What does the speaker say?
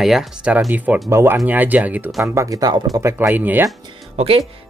Ya, secara default bawaannya aja gitu, tanpa kita oprek-oprek lainnya ya. Oke.